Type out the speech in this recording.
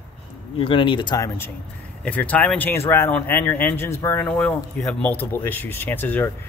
You're going to need a timing chain. If your timing chain's rattling and your engine's burning oil, you have multiple issues. Chances are